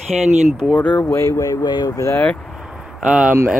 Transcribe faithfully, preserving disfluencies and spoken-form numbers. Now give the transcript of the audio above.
Canyon border, way, way, way over there. Um, and